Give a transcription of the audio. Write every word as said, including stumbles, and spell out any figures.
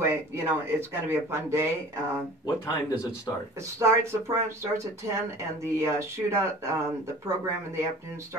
You know, it's gonna be a fun day. Uh, What time does it start? It starts, the program starts at ten, and the uh, shootout, um, the program in the afternoon starts.